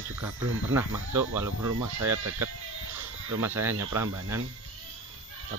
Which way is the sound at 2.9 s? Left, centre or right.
Centre.